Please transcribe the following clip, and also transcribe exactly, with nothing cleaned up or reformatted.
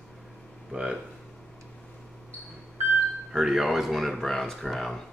But heard he always wanted a Browns crown.